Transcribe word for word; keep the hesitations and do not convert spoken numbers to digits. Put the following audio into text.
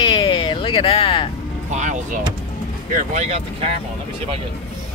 Yeah, look at that. Piles of. Here, while you got the camera on, let me see if I can.